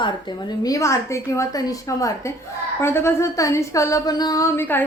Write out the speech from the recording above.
मारते, म्हणजे मी मारते किंवा तनिष्का मारते. पण आता कसं तनिष्काला पण मी काही.